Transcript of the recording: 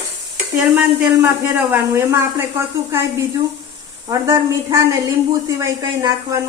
તેલમાં ને તેલમાં ફેરવવાનું. એમાં આપણે કશું કાંઈ બીજું હળદર, મીઠા ને લીંબુ સિવાય કંઈ નાખવાનું.